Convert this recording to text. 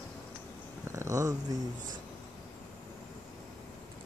I love these.